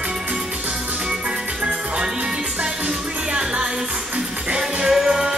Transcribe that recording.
Honey, it's time you realize.